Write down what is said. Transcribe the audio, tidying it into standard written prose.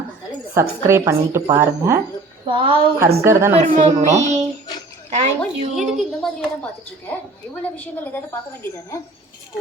Subscribe பண்ணிட்டு பாருங்கள். Burger தான் நம்ம செய்ய போகிறோம். Thank you. எதுக்கு இந்த மாதிரி எல்லாம் பார்த்துட்டு இருக்க? அறிவுள்ள விஷயங்கள் ஏதாவது பார்க்க வேண்டியதானே?